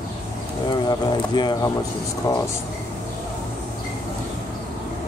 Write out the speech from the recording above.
There we have an idea how much this costs.